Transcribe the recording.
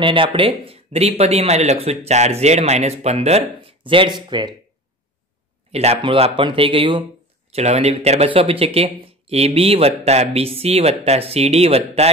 એને આપણે દ્વિપદીમાં એટલે લખશું 4 Z minus 15 Z square. એટલે આપણું આ પણ થઈ ગયું. ચલો, હવે ત્યારબાદ શું આપ્યું છે કે એ બી વત્તા બીસી વત્તા સીડી વત્તા.